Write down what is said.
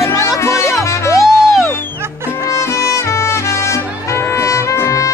Hermano Julio.